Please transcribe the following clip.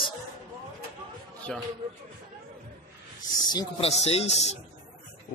Aqui, ó. 5 para 6.